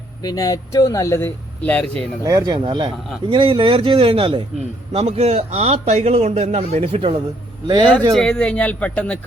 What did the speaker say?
പിന്നെ ഏറ്റവും നല്ലത് ലെയർ ചെയ്യുന്നത്. ലെയർ ചെയ്യുന്നത് അല്ലേ? ഇങ്ങനെ ഈ ലെയർ ചെയ്ത് കഴിഞ്ഞാലേ നമുക്ക് ആ തൈകൾ കൊണ്ട് എന്താണ് ബെനിഫിറ്റ് ഉള്ളത്? ലെയർ ചെയ്ത് കഴിഞ്ഞാൽ പെട്ടെന്ന്.